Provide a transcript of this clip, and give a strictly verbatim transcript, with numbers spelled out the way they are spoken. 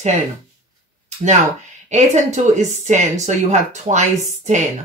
ten. Now, eight and two is ten, so you have twice ten.